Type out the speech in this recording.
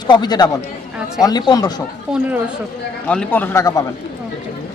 কপিতে ডাবল। আচ্ছা। Only 1500। 1500। Only 1500 টাকা পাবেন। ওকে।